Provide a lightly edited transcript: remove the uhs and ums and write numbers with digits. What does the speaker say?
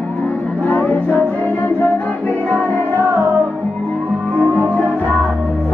나를 젖은 널 비난해요. 그댈 찾아.